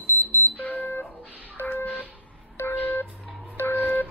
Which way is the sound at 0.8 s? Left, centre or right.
Left.